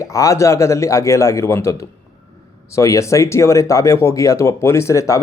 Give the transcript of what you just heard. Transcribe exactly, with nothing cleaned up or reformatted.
ಆ ಜಾಗದಲ್ಲಿ ಅಗೆಯಲಾಗಿರುವಂಥದ್ದು. So S I T ಅವರೇ ತಾವೇ ಹೋಗಿ ಅಥವಾ ಪೊಲೀಸರೇ ತಾವೇ.